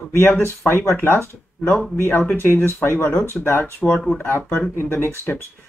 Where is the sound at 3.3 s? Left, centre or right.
Left.